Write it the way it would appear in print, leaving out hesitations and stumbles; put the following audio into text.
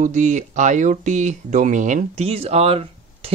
The IoT domain, these are